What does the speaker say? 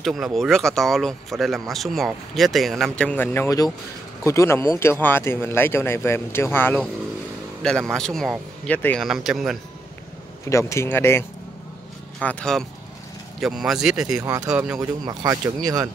Nói chung là bụi rất là to luôn. Và đây là mã số 1, giá tiền là 500.000 nha cô chú. Cô chú nào muốn chơi hoa thì mình lấy chỗ này về mình chơi hoa luôn. Đây là mã số 1, giá tiền là 500.000. Dòng thiên nga đen, hoa thơm. Dòng Magic này thì hoa thơm nha cô chú, mặt hoa chuẩn như hình.